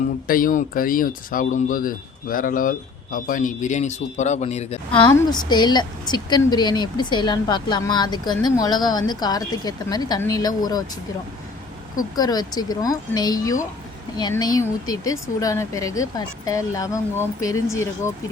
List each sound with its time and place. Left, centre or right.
0.3 s a woman's voice: left; by 10.8 s centre
12.1 s a woman's voice: centre